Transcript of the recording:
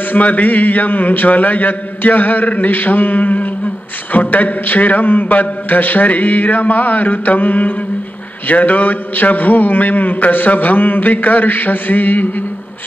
अस्मदीयं ज्वलयत्यहर्निशं स्फुटच्छिरं बद्धशरीरमारुतं यदोच्च भूमिं प्रसभं विकर्षसि।